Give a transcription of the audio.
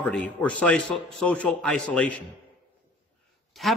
Poverty or social isolation.